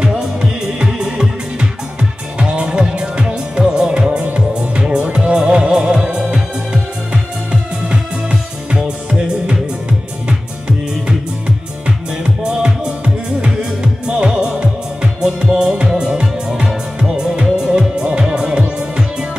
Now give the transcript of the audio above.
사랑이 아까워라. 못생긴 내 마음만 원망하다.